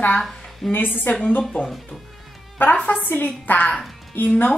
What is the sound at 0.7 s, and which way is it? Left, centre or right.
Speech, left.